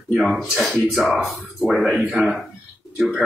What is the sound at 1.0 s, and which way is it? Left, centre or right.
Speech, centre.